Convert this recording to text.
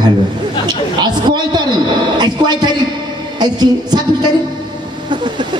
Hello. আজ কয় তারিখ? আজ কয় তারিখ? আজ কি 26 তারিখ?